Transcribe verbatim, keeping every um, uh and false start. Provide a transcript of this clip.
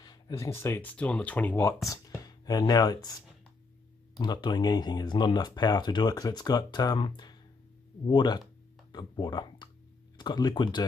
As you can see, it's still on the twenty watts, and now it's not doing anything. There's not enough power to do it because it's got um, water, water. It's got liquid.